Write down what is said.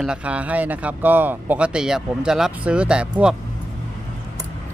ราคาให้นะครับ ก็ปกติผมจะรับซื้อแต่พวก